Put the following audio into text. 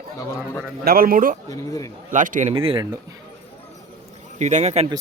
33. 82. Last 82. ఈ విధంగా కనిపిస్తుంది.